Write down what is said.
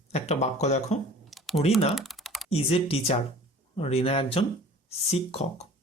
একটা বাক্য দেখো, Rina is a teacher. Rina একজন শিক্ষক।